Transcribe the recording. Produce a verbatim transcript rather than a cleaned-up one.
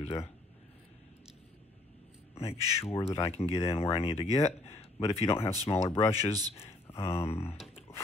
To make sure that I can get in where I need to get. But if you don't have smaller brushes, um,